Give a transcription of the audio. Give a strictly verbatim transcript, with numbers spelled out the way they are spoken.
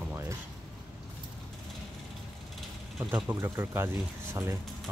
সময়ের অধ্যাপক ডক্টর কাজী সালেহ।